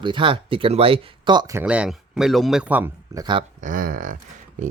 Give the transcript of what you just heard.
หรือถ้าติดกันไว้ก็แข็งแรงไม่ล้มไม่คว่ำนะครับ นี่